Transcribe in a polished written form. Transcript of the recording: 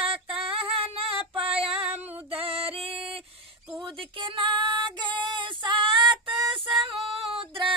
कहन पाया मुदरी, कूद के नागे सात समुद्र।